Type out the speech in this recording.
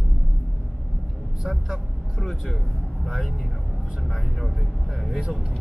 산타크루즈 라인이라고 무슨 라인이라고 되어 있는데 여기서부터.